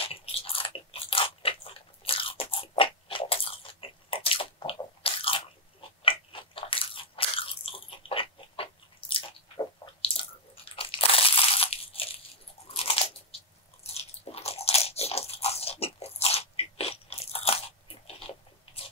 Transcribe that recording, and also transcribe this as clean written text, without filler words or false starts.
(no speech)